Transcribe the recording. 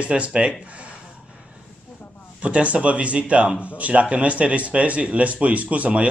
Respect, putem să vă vizităm. Și dacă nu este respect, le spui: scuză-mă, eu